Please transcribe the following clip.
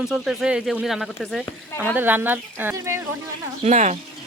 চলতেছে, এই যে উনি রান্না করতেছে আমাদের রান্নার না।